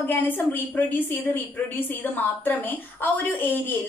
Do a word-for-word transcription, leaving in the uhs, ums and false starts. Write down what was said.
Organism reproduce ചെയ്ത് reproduce ചെയ്ത് മാത്രമേ ആ ഒരു ഏരിയയിൽ.